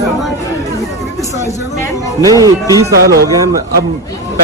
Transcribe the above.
नहीं, 30 साल हो गए हैं अब।